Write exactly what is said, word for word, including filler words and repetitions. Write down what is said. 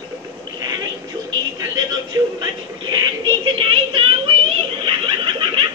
Planning to eat a little too much candy tonight, are we?